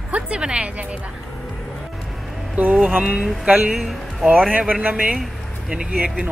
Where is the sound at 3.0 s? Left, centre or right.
Right.